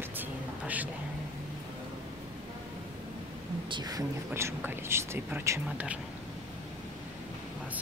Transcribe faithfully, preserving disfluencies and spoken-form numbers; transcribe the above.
Картины пошли. Тиффани в большом количестве и прочий модерн.